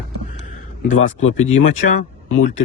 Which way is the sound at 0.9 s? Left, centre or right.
Left.